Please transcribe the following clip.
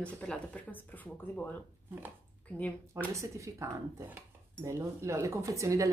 Sia per l'altro, perché è un profumo così buono. Quindi Olio setificante. Bello, le confezioni delle